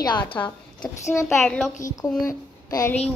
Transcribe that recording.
रहा था, तब से मैं पैडलॉक की को मैं पहले ही।